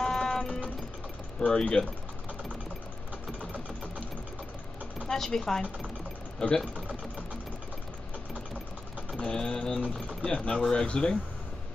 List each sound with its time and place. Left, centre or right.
0.0 s music: centre
1.4 s speech: left
5.0 s speech: centre
6.4 s speech: left
9.1 s pigeon: centre
10.2 s speech: left